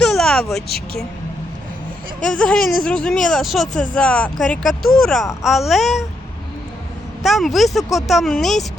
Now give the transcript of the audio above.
До лавочки. Я взагалі не зрозуміла, що це за карикатура, але там високо, там низько.